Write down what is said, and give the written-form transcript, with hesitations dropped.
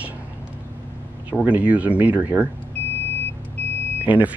So we're going to use a meter here. And if